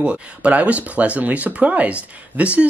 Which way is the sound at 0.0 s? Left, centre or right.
Centre.